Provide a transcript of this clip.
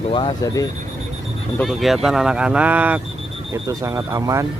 Luas, jadi untuk kegiatan anak-anak itu sangat aman.